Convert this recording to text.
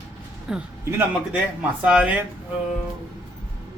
ഇനി നമുക്കിതേ മസാലയും.